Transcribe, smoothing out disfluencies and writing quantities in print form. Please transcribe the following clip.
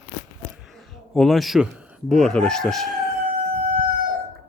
Olay şu. Bu arkadaşlar.